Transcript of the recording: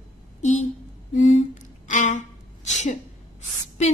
E, N, A, Ch, spinach.